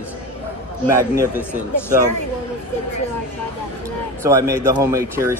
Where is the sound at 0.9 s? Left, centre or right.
Centre.